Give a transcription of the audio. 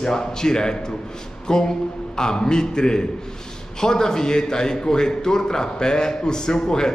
Direto com a Mitre. Roda a vinheta aí, Corretor Trapé, o seu corretor.